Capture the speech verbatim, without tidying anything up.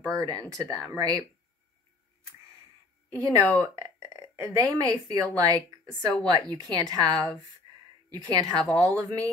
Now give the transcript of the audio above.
Burden to them, right? You know, they may feel like, so what, you can't have, you can't have all of me.